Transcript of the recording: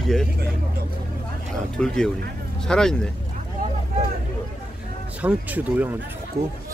이게 아, 돌개오리 살아있네. 상추도 양 좋고.